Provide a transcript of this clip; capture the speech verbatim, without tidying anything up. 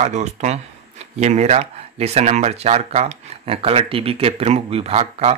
दोस्तों, ये मेरा लेसन नंबर चार का कलर टीवी के प्रमुख विभाग का।